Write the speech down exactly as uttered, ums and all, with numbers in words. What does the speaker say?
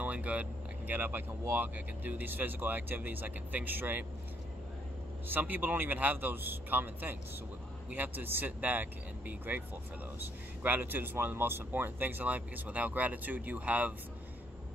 Good. I can get up, I can walk, I can do these physical activities, I can think straight. Some people don't even have those common things. So we have to sit back and be grateful for those. Gratitude is one of the most important things in life, because without gratitude, you have